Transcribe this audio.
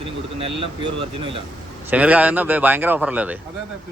കൊടുക്കുന്ന എല്ലാം pure virgin ഓയിലാണ്. ഷമീർ ഖാൻ, ഭയങ്കര ഓഫറല്ലേ അത്? അതെ.